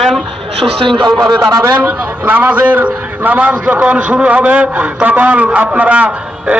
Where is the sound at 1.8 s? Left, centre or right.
Right.